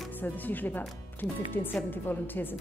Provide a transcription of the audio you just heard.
So there's usually about between 50 and 70 volunteers.